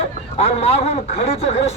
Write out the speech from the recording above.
आणि मागून खडीचं.